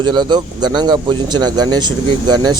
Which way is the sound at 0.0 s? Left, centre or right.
Centre.